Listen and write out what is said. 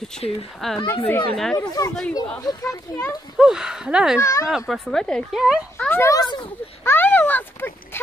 Pikachu movie next. Oh, hello. Out of breath already. Yeah. I know what's.